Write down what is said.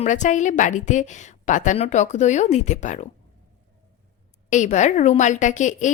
তোমরা চাইলে বাড়িতে পাতানো টক দইও দিতে পারো। এইবার রুমালটাকে এই